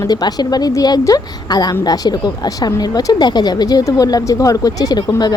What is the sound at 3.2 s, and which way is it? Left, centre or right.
A woman's voice, left.